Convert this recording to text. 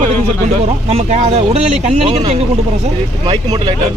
Sir கொண்டு போகிறோம். நம்ம அதை உடல்நிலை கண்காணிக்கிறதுக்கு எங்கே கொண்டு போகிறோம் சார்? மைக்கு மட்டும் லைட்டாக.